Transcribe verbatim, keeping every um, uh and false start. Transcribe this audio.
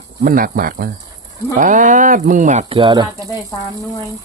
มันหนักมากมันป้าดมึงหมากเกลือเด้อ ก็ได้สามหน่วย